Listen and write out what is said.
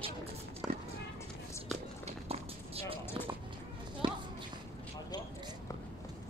好球。